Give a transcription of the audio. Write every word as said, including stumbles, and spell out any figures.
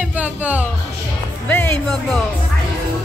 Vovó. Vem, vovó.